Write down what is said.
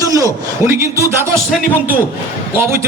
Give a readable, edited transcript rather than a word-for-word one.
জন্য উনি কিন্তু দ্বাদশ শ্রেণী পর্যন্ত অবৈধ।